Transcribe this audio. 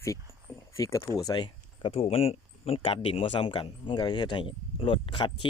ฟิกกระทู้ใส่กระทู้มันกัดดินบ่ซ้ำกัน มันก็เฮ็ดให้รถคัดขี้